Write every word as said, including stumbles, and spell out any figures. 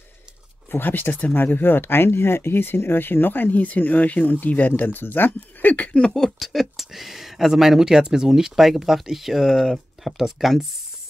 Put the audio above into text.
Wo habe ich das denn mal gehört? Ein Häschenöhrchen, noch ein Häschenöhrchen und die werden dann zusammengeknotet. Also meine Mutti hat es mir so nicht beigebracht. Ich äh, habe das ganz